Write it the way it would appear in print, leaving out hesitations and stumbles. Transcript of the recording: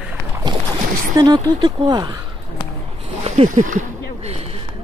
Sono tutte qua.